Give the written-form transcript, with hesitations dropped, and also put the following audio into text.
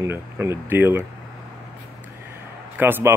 from the dealer. Cost about